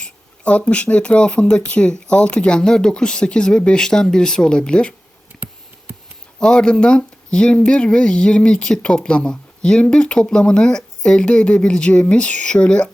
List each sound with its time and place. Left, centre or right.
0.0 s a sound: centre
0.7 s speech: left
6.4 s speech: centre